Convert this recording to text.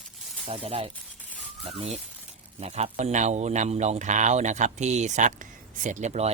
ก็จะได้ แบบนี้ นะครับเรานำรองเท้านะครับที่ซักเสร็จเรียบร้อย